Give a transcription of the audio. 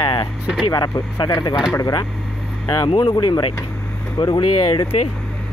சுற்றி வரப்பு, சதுரத்துக்கு வரப்படுக்கிறோம். 3 குழி முறை. ஒரு குழியை எடுத்து